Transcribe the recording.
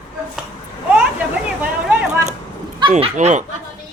โอ้เดี๋ยวไม่ดีไปเอาเลยเหรอวะ อืมเอา